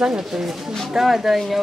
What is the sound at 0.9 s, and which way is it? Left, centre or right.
Speech, centre.